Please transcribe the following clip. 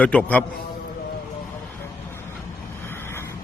จบครับ